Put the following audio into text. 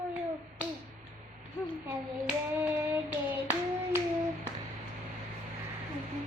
You. Happy birthday to you. Happy.